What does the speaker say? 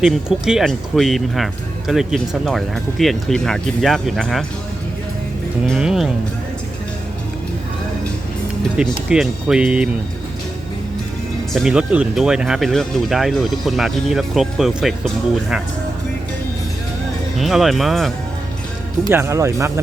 ติม cookie and cream ค่ะ ก็เลยกินซะหน่อยนะฮะ cookie and cream หากินยากอยู่นะฮะ ไอติม cookie and cream จะมีรสอื่นด้วยนะฮะ ไปเลือกดูได้เลย ทุกคนมาที่นี่แล้วครบ perfect สมบูรณ์ฮะอร่อยมาก ทุกอย่างอร่อยมากนะ